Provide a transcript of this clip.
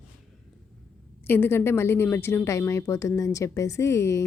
ఎందుకంటే మళ్ళీ నిమజ్జనం టైం అయిపోతుందని చెప్పేసి.